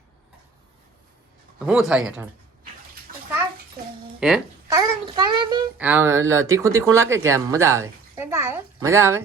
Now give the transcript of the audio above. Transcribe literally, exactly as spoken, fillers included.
શું થાય હેઠળ? હે, આમ એટલે તીખું તીખું લાગે કે આમ મજા આવે? મજા આવે.